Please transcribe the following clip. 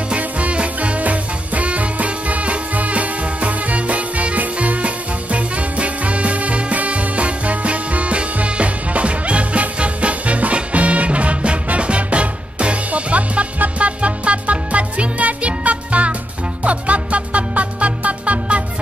我爸爸爸爸爸爸爸爸，亲爱的爸爸，我爸爸爸爸爸爸爸爸。